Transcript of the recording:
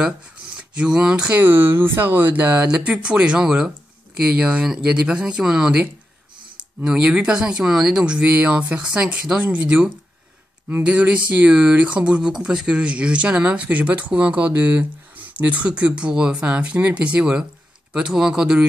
Je vais vous montrer, je vais vous faire de la pub pour les gens, voilà. Il y a des personnes qui m'ont demandé. Non, il y a 8 personnes qui m'ont demandé, donc je vais en faire 5 dans une vidéo. Donc désolé si l'écran bouge beaucoup parce que je tiens la main parce que j'ai pas trouvé encore de trucs pour enfin filmer le PC, voilà. J'ai pas trouvé encore de